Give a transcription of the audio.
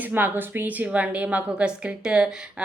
మాకు స్పీచ్ ఇవ్వండి, మాకు ఒక స్క్రిప్ట్.